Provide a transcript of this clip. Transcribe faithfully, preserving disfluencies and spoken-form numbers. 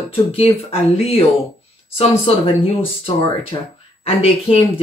To give a Leo some sort of a new start. And they came.